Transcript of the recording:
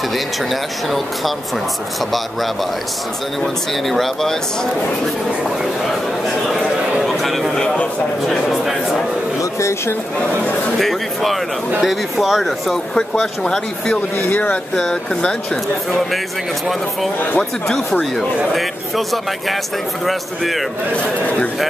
To the International Conference of Chabad Rabbis. Does anyone see any rabbis? What kind of location? Davie, Florida. Davie, Florida. So, quick question. How do you feel to be here at the convention? I feel amazing. It's wonderful. What's it do for you? It fills up my gas tank for the rest of the year.